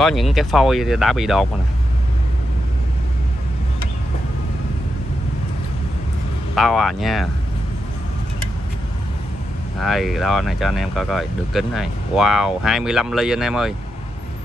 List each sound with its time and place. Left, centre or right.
0.0 s speech: centre
6.5 s speech: centre
9.8 s speech: centre